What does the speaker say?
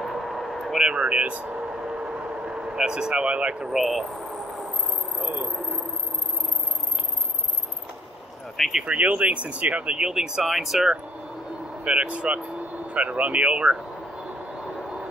Whatever it is. That's just how I like to roll. Oh. Thank you for yielding, since you have the yielding sign, sir. FedEx truck tried to run me over.